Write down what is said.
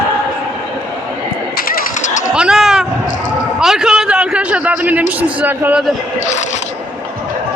Ana! Arkaladı arkadaşlar, daha demin demiştim size, arkaladı.